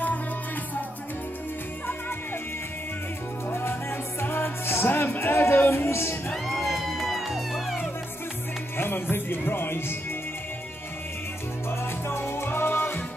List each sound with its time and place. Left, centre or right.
4.2 s music: left
5.9 s music: left
6.3 s music: centre
8.7 s music: left
11.8 s music: left